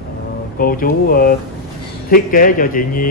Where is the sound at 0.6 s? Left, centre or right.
Left.